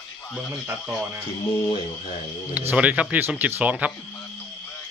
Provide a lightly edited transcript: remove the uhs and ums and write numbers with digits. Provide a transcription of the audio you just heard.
เบิ่งมันตัดต่อนะ ที่มูไอ้ห่า สวัสดีครับพี่สมจิตสองครับ